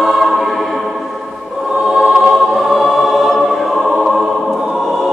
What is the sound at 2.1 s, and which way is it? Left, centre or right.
Music, centre.